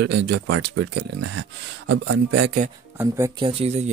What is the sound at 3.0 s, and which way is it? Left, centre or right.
Speech, centre.